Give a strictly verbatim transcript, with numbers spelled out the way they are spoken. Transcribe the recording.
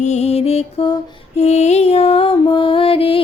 রেখো হে আমারে।